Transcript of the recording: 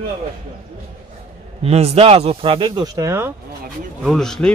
19 000 пробег дошта, я? Рулш.